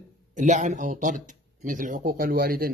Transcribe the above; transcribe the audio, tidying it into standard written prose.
لعن أو طرد، مثل عقوق الوالدين.